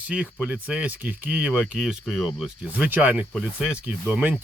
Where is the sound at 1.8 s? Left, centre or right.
Centre.